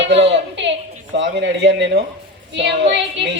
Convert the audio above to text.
ఉంటే స్వామిని అడిగాను నేను. ఈ అమ్మాయికి. మీ